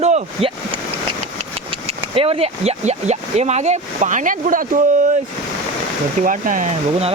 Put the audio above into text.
या, ए वरती या या या. ए मागे पाण्यात कुठं जातोयस? वरती वाट नाही बघून आला.